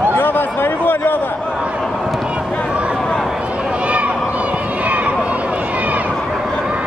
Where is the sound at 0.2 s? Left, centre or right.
Left.